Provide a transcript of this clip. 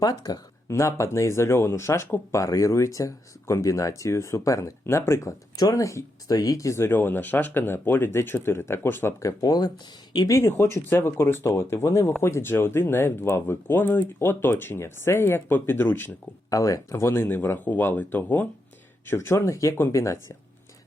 Випадках напад на ізольовану шашку парирується комбінацією суперника. Наприклад, в чорних стоїть ізольована шашка на полі d4, також слабке поле, і білі хочуть це використовувати. Вони виходять G1 на F2, виконують оточення, все як по підручнику. Але вони не врахували того, що в чорних є комбінація.